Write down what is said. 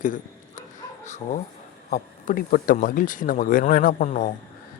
So அப்படிப்பட்ட மகிழ்ச்சி நமக்கு வேணும்னா என்ன பண்ணணும்?